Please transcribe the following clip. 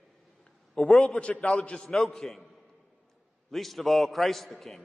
A world which acknowledges no king, least of all Christ the King.